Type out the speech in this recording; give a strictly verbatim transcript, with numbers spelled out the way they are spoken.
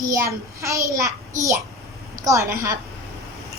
ทียมให้ละเอียดก่อนนะครับ